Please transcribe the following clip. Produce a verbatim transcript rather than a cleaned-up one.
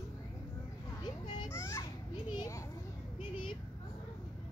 Filipek, Filip, Filip.